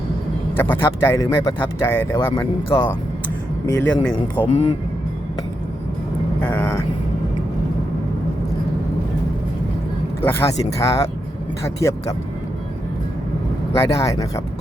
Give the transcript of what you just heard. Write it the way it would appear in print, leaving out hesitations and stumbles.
จะประทับใจหรือไม่ประทับใจ แต่ว่ามันก็ มีเรื่องหนึ่งผม ราคาสินค้าถ้าเทียบกับ รายได้นะครับ